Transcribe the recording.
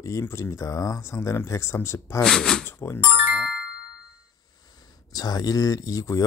2인풀입니다. 상대는 138 초보입니다. 자, 1, 2고요.